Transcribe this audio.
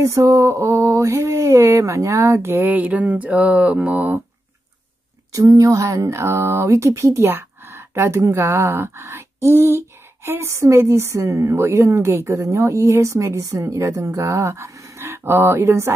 그래서 해외에 만약에 이런 뭐 중요한 위키피디아라든가 eHealth Medicine 뭐 이런 게 있거든요. eHealth Medicine이라든가 이런.